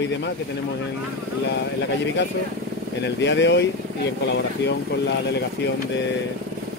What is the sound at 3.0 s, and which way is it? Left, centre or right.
Speech, left.